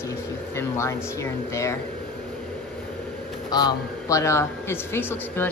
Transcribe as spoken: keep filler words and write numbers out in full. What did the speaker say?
See a few thin lines here and there. Um, but uh, his face looks good.